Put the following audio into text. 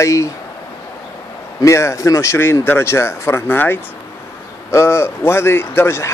أي 122 درجة فahrenheit. وهذه درجة.